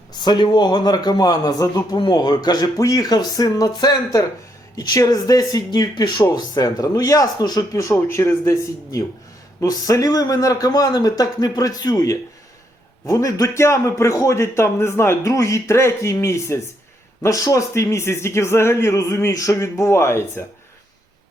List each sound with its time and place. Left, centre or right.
0.1 s speech: left
2.0 s speech: left
6.3 s a man's voice: left
7.8 s a man's voice: left